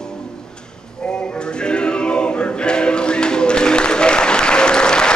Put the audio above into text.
Over hill, over dale, we will hear the.